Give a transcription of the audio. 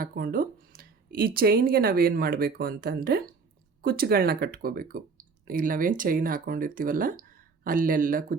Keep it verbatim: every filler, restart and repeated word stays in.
ಹಾಕ್ಕೊಂಡು ಈ ಚೈನ್ಗೆ ನಾವೇನು ಮಾಡಬೇಕು ಅಂತಂದರೆ ಕುಚ್ಚುಗಳನ್ನ ಕಟ್ಕೋಬೇಕು. ಇಲ್ಲಿ ನಾವೇನು ಚೈನ್ ಹಾಕ್ಕೊಂಡಿರ್ತೀವಲ್ಲ, ಅಲ್ಲೆಲ್ಲ ಕುಚ್ಚು.